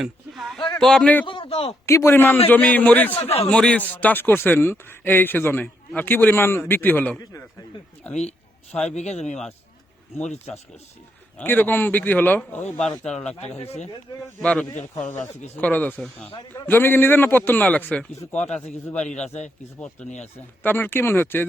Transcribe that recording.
তো আপনি কি পরিমাণ জমি মরিচ মরিচ চাষ করছেন এই সিজনে, আর কি পরিমাণ বিক্রি হলো? আমি 6 বিঘা জমি মরিচ চাষ করছি। কিরকম বিক্রি হলো? ওই 12-13 লাখ টাকা হয়েছে। 12 ভিতরে খরচ আছে কিছু। খরচ আছে। জমি কি নিজের না পত্তন না লাগছে? কিছু কট আছে, কিছু বাড়ির আছে, কিছু পত্তনি আছে। তো আপনার কি মনে হচ্ছে?